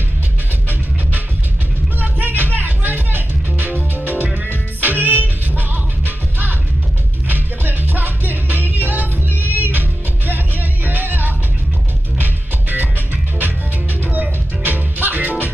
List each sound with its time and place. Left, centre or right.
2.0 s music: right